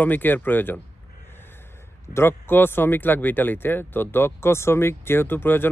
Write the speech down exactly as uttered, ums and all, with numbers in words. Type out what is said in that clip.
শ্রমিকের প্রয়োজন, দক্ষ শ্রমিক লাগবে ইটালিতে। তো দক্ষ শ্রমিক যেহেতু প্রয়োজন।